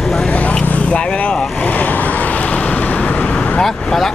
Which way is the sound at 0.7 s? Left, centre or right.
Left.